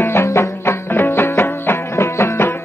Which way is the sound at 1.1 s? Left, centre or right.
Left.